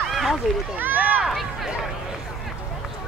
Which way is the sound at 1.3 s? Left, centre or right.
Centre.